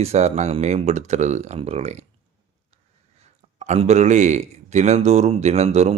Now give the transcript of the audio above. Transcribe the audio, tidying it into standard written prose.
Sir நாங்கள் மேம்படுத்துறது? அன்பர்களே, தினந்தோறும் தினந்தோறும்.